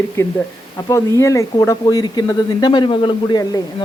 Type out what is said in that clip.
ഇരിക്കുന്നത്. അപ്പോൾ നീയല്ലേ കൂടെ പോയിരിക്കുന്നത്, നിന്റെ മരുമകളും കൂടിയല്ലേ എന്ന്.